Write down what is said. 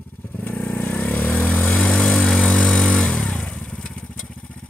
(no speech)